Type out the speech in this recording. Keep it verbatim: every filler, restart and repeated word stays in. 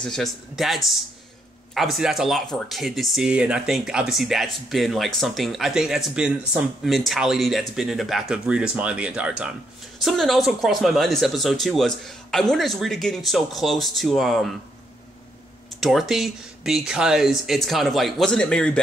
It's just, that's, obviously that's a lot for a kid to see, and I think obviously that's been like something, I think that's been some mentality that's been in the back of Rita's mind the entire time. Something that also crossed my mind this episode too was, I wonder is Rita getting so close to um Dorothy because it's kind of like, wasn't it Mary Beth?